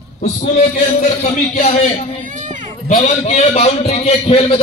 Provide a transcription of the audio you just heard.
स्कूलों के अंदर कमी क्या है? भवन के बाउंड्री के खेल में।